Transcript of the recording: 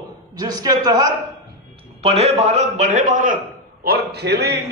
जिसके तहत पढ़े भारत बढ़े भारत और खेले।